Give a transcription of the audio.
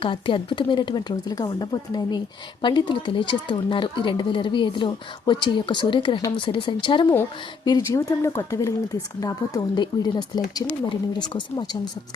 అతి అద్భుతమైనటువంటి రోజులుగా ఉండబోతున్నాయని పండితులు తెలియజేస్తూ ఉన్నారు. ఈ 2025లో వచ్చే ఈ యొక్క సూర్యగ్రహణము, శని సంచారము వీరి జీవితంలో కొత్త వెలుగులను తీసుకుని రాబోతూ ఉంది. వీడియో నచ్చితే లైక్ చేయండి. మరిన్ని వీడియోస్ కోసం మా ఛానల్ సబ్స్క్రైబ్.